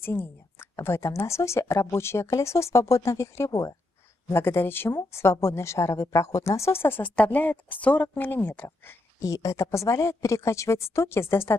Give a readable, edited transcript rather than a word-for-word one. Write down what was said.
Соединения. В этом насосе рабочее колесо свободно вихревое, благодаря чему свободный шаровый проход насоса составляет 40 мм, и это позволяет перекачивать стоки с достаточно.